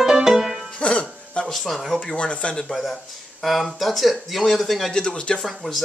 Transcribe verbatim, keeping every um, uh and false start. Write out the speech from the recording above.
That was fun. I hope you weren't offended by that. Um, that's it. The only other thing I did that was different was